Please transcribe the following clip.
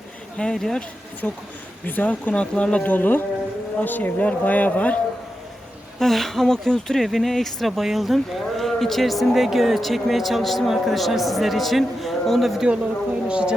Her yer çok güzel konaklarla dolu. Taş evler bayağı var. Ama kültür evine ekstra bayıldım. İçerisinde çekmeye çalıştım arkadaşlar sizler için. Onu da video olarak paylaşacağım.